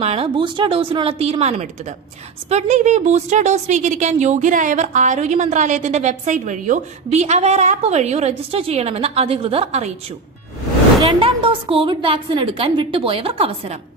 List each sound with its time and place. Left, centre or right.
0.0 s a woman's voice: right
11.0 s a woman's voice: right